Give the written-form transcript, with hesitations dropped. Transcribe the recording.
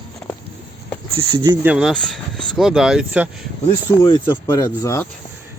Ці сидіння в нас складаються, вони суваються вперед-зад.